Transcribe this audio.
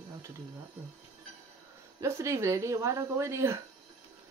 How to do that though. Nothing even in here, why not go in here?